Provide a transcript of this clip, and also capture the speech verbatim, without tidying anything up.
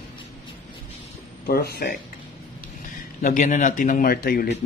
Perfect. Lagyan na natin ng martay ulit.